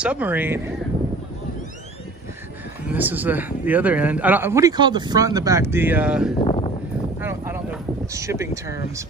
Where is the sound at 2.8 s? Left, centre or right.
Centre.